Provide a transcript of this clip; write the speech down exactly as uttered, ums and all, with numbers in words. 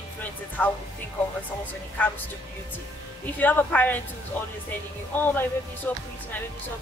Influences how we think of ourselves when it comes to beauty. If you have a parent who's always telling you, oh, my baby is so pretty, my baby is so